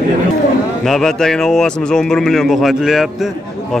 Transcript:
Navbatdagi novvosimiz 11 million baho aytilyapti.